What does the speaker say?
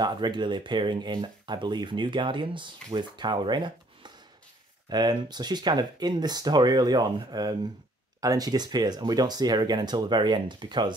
Started regularly appearing in, I believe, New Guardians with Kyle Rayner. So she's kind of in this story early on, and then she disappears, and we don't see her again until the very end, because